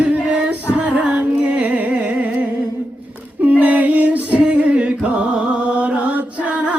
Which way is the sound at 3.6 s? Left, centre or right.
Right.